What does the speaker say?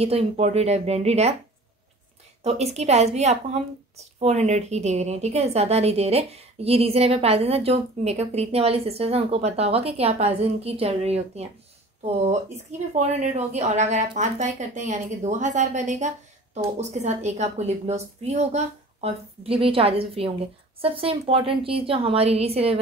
ये तो इम्पोर्टेड है, ब्रांडेड है, तो इसकी प्राइस भी आपको हम 400 ही दे रहे हैं, ठीक है, ज़्यादा नहीं दे रहे। ये रीज़नेबल प्राइसेस है, जो मेकअप खरीदने वाली सिस्टर्स हैं उनको पता होगा कि क्या प्राइस इनकी चल रही होती हैं। तो इसकी भी 400 होगी। और अगर आप 5 बाई करते हैं यानी कि 2000 बनेगा, तो उसके साथ एक आपको lip gloss free होगा और डिलीवरी चार्जेस भी फ्री होंगे। सबसे इंपॉर्टेंट चीज़ जो हमारी रीसेलर।